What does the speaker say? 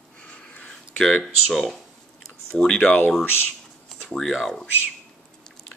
Okay, so $40, 3 hours.